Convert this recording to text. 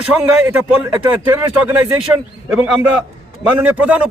সংজ্ঞায় এটা একটা টেররিস্ট অর্গানাইজেশন এবং আমরা মাননীয় প্রধান।